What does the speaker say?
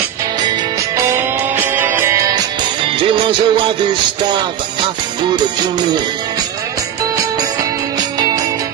De longe eu avistava a figura de um menino.